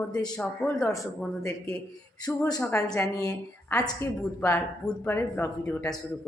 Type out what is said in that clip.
মধ্যে সকল দর্শক বন্ধুদেরকে শুভ সকাল জানিয়ে আজকে বুধবারের ব্লগ ভিডিওটা শুরু।